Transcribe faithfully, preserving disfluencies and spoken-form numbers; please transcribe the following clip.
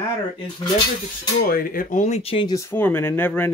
Matter is never destroyed. It only changes form in a never-ending.